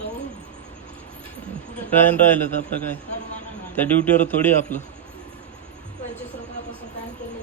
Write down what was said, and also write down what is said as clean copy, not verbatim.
काय नाही राहिलं तर आपलं काय त्या ड्युटीवर थोडी आपलं. 25 रुपयापासून काम केले.